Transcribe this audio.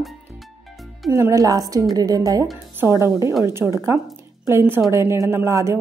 ഇനി നമ്മുടെ last ഇൻഗ്രീഡിയന്റായ soda കൂടി ഒഴിച്ചു കൊടുക്കാം. പ്ലെയിൻ സോഡ തന്നെയാണ് നമ്മൾ ആദ്യം.